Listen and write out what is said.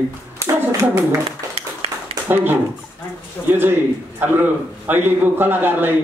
Thank you. यो चाहिँ हाम्रो अहिलेको कलाकारलाई।